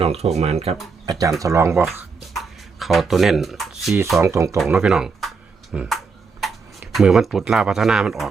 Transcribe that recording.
น้องโชคมันครับอาจารย์สลองบอก เขาตัวเน้น42ตรงๆเนาะพี่น้อง มือมันปุดล่าพัฒนามันออก